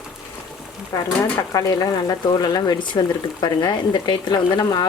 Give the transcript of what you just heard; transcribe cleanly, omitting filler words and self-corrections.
பாருங்கள், தக்காளியெல்லாம் நல்லா தோலெல்லாம் வெடித்து வந்துருக்குது பாருங்கள். இந்த டயத்தில் வந்து நம்ம